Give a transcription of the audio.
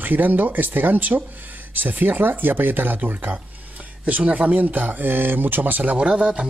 Girando este gancho se cierra y aprieta la tuerca. Es una herramienta mucho más elaborada.